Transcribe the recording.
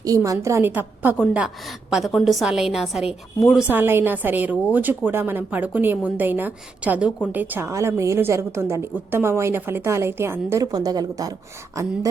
ఈ మంత్రాన్ని తప్పకుండా 11 సార్లైనా సరే, 3 సార్లైనా సరే రోజు కూడా మనం పడుకునే ముందైనా చదువుకుంటే చాలా మేలు జరుగుతుందండి. ఉత్తమమైన ఫలితాలైతే అందరూ పొందగలుగుతారు. అందరూ.